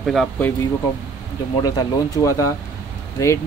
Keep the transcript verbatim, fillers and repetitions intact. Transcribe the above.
आपको वीवो का जो मॉडल था लॉन्च हुआ था। रेडमी।